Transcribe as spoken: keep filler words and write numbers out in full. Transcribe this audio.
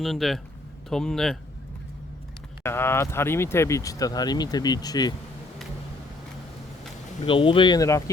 는데 덥네. 야, 다리 밑에 beach다. 다리 밑에 beach. 우리가 오백 엔을 아끼.